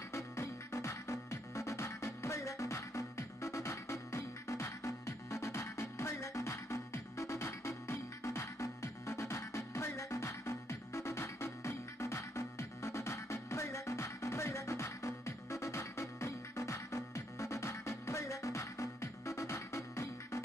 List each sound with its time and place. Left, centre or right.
0.1 s music: left